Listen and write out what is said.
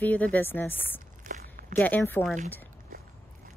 View the business. Get informed.